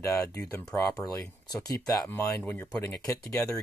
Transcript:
do them properly. So keep that in mind when you're putting a kit together.